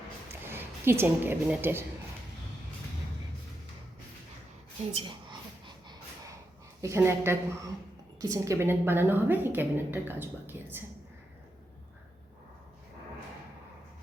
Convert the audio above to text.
Kitchen ক্যাবিনেটের। এই যে এখানে একটা কিচেন ক্যাবিনেট বানানো হবে, এই ক্যাবিনেটটার কাজ বাকি আছে।